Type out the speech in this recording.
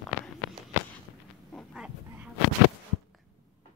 I have another book.